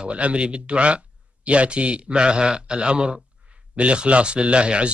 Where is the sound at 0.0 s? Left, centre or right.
Right.